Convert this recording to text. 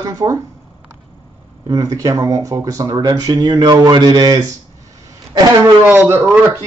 Looking for? Even if the camera won't focus on the redemption, you know what it is. Emerald rookie.